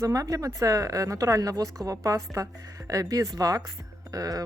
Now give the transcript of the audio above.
За меблями це натуральна воскова паста Beeswax.